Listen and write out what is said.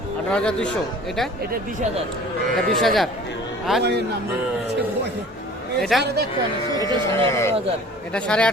18,200। এটা? এটা 20,000। এটা 20,000। আর এটা? এটা 18,500। এটা সাড়ে।